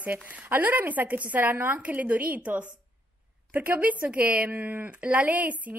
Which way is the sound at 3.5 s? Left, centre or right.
Right.